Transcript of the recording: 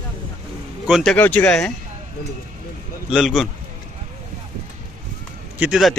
कोणत्या गावची गाय आहे? ललगुण. किती जाते?